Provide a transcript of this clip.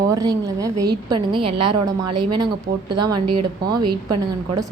போடுறீங்களுமே wait பண்ணுங்கள், எல்லாரோட மாலையுமே நாங்கள் போட்டு தான் வண்டி எடுப்போம், வெயிட் பண்ணுங்கன்னு கூட.